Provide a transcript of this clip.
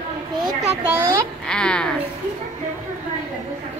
Thiệt là đẹp. À.